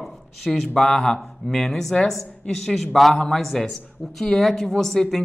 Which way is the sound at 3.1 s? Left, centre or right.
Centre.